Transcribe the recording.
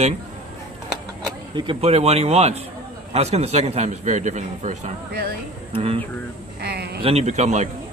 He can put it when he wants. Asking the second time is very different than the first time. Really? Mm-hmm. True. Alright. Because then you become like